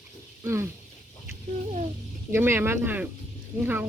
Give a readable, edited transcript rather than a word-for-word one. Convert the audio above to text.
เดี๋ยวแม่มัดให้กินข้าว